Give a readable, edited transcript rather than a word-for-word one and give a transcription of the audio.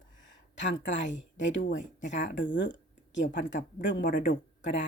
ทางไกลได้ด้วยนะคะหรือเกี่ยวพันกับเรื่องมรดกก็ได้